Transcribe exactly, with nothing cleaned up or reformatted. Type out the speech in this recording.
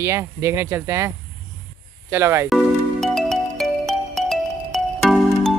है, देखने चलते हैं। चलो गाइस।